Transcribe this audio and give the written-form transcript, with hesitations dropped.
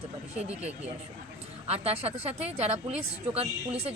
পারে সেই দিকে এগিয়ে আসুন। আর তার সাথে সাথে যারা পুলিশে।